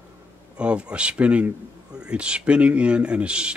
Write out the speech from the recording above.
of a spinning, it's spinning in and it's